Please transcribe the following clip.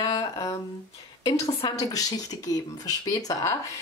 interessante Geschichte geben für später.